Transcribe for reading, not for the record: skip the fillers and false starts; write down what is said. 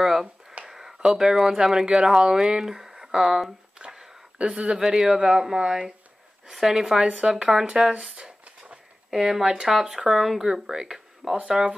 Hope everyone's having a good Halloween. This is a video about my 75 sub contest and my Topps Chrome group break. I'll start off.